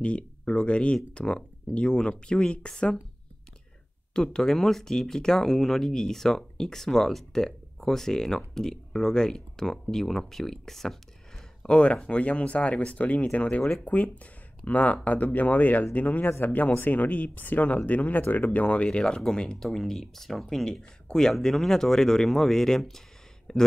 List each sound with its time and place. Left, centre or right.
0.0 s speech: left
4.1 s speech: centre
11.6 s speech: left